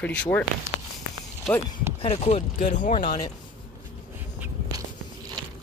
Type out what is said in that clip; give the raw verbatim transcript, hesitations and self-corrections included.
Pretty short, but had a cool, good horn on it.